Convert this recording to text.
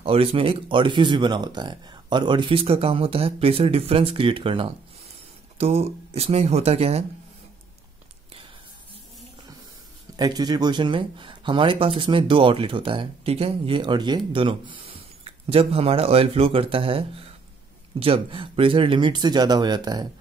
और इसमें एक ऑरिफिस भी बना होता है, और ऑरिफिस का काम होता है pressure difference create करना। तो इसमें होता क्या है, एक्चुएटेड पोजीशन में हमारे पास इसमें दो आउटलेट होता है, ठीक है, ये और ये दोनों। जब हमारा ऑयल फ्लो करता है, जब प्रेशर लिमिट से ज़्यादा हो जाता है।